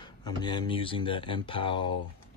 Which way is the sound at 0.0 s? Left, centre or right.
Centre.